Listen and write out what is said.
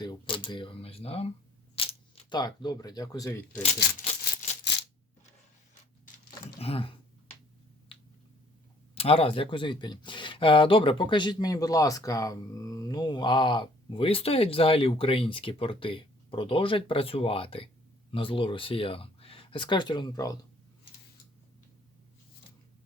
Подивимось, да? Так, добре, дякую за відповідь. Гаразд, дякую за відповідь. Добре, покажіть мені, будь ласка, ну, а вистоять взагалі українські порти? Продовжать працювати на зло росіянам? Скажіть ровно правду.